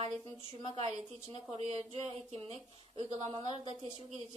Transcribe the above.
Maliyetini düşürme gayreti içinde koruyucu hekimlik uygulamaları da teşvik edici.